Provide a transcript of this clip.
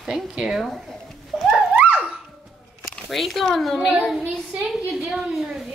Thank you. Where are you going, Lumi? Me think you doing.